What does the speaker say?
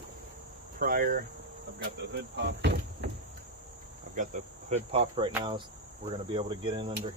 Prior, I've got the hood popped. I've got the hood popped right now. We're gonna be able to get in under